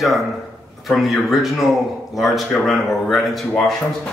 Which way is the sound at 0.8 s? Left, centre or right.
Centre.